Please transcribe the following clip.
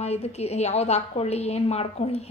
ಇದಕ್ಕೆ ಯಾವ್ದು ಹಾಕ್ಕೊಳ್ಳಿ, ಏನು ಮಾಡ್ಕೊಳ್ಳಿ.